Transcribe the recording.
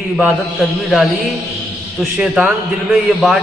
इबादत कर भी डाली तो शैतान दिल में ये बात।